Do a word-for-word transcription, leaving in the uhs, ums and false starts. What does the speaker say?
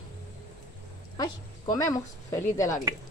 Ay, comemos, feliz de la vida.